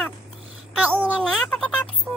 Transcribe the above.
Kainan na pagkatapos.